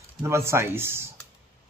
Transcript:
Ano man size?